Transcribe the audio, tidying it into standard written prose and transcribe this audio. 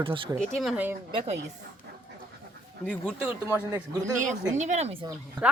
ঠস করে। গেটি মনে হয় বেক হয়ে গেছে। ঘুরতে ঘুরতে মাসে দেখছি, ঘুরতে ঘুরতে ঘুরনি বেড়াম হইছে মনে হয়।